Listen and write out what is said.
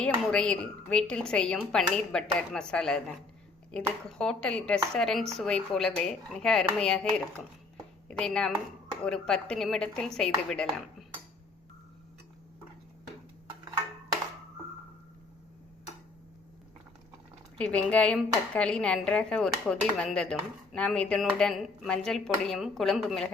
எளிய முறையில் வீட்டில் செய்யும் பன்னீர் பட்டர் மசாலா தான் இது. ஹோட்டல் ரெஸ்டாரண்ட் சுவை போலவே மிக அருமையாக இருக்கும். இதை நாம் ஒரு 10 நிமிடத்தில் செய்து விடலாம். வெங்காயம் தக்காளி நன்றாக ஒரு கொதி வந்ததும் நாம் இதனுடன் மஞ்சள் பொடியும் குழம்பு மிளகாய்.